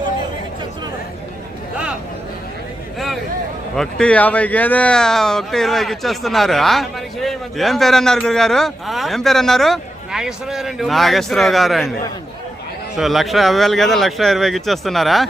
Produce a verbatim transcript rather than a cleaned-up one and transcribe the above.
ఒకటి యాభై గేదె ఒకటి ఇరవైకి ఇచ్చేస్తున్నారు. ఆ? ఏం పేరు అన్నారు గురుగారు? ఏం పేరు అన్నారు? నాగేశ్వరరావు గారు అండి. సో లక్ష యాభై వేలు గేదె లక్ష ఇరవైకి ఇచ్చేస్తున్నారా?